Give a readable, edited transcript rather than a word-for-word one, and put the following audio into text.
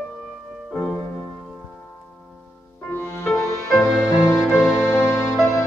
(no speech)